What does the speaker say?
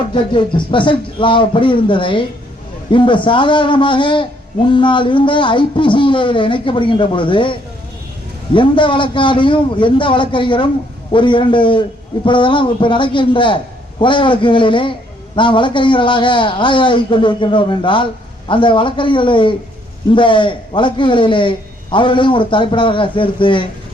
Special லா படி இருந்ததை இன்று சாதாரணமாக முன்னால் இருந்த ஐபிசியிலே இணைக்கப்படுகின்ற பொழுது எந்த வழக்காடியும் எந்த வழக்கறிஞரும் ஒரு இரண்டு இப்பொழுதெல்லாம் இப்போ நடக்கின்ற கொலை வழக்குகளிலே நாம் வழக்கறிஞர்களாக ஆஜராகி கொண்டிருக்கின்றோம் என்றால் அந்த வழக்கறிஞர்களை இந்த வழக்குகளிலே அவர்களையும் ஒரு தரப்பினராக சேர்த்து.